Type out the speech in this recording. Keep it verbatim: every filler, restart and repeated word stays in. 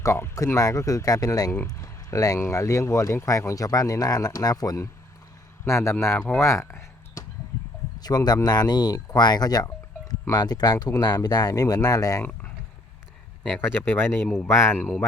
เกาะขึ้นมาก็คือการเป็นแหล่งแหล่งเลี้ยงวัวเลี้ยงควายของชาวบ้านในหน้าหน้าฝน หน้าดำนา เพราะว่า ช่วงดำนานี่ควายเขาจะ มาที่กลางทุ่งนาไม่ได้ ไม่เหมือนหน้าแล้ง เนี่ยเขาจะไปไว้ในหมู่บ้านหมู่บ้าน